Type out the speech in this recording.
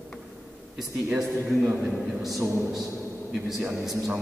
Ist die erste Jüngerin ihres Sohnes, wie wir sie an diesem